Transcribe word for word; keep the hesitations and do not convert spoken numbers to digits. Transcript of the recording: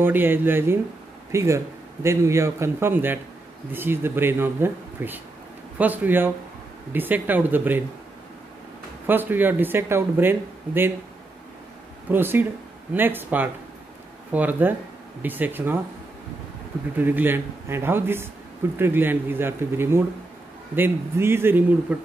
Body as well as in figure. Then we have confirmed that this is the brain of the fish. First we have dissect out the brain. First we have dissect out brain, then proceed next part for the dissection of pituitary gland and how this pituitary gland these are to be removed. Then these removed.